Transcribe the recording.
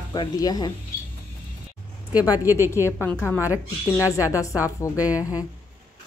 कर दिया है। उसके बाद ये देखिए पंखा हमारा कितना ज़्यादा साफ़ हो गया है।